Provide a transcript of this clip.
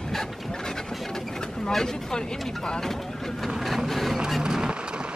Maar hij zit gewoon in die parel.